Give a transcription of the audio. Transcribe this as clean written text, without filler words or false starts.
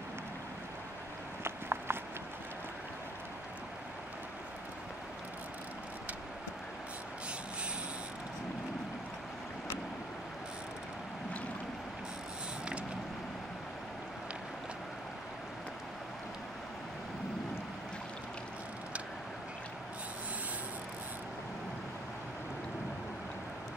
(no speech)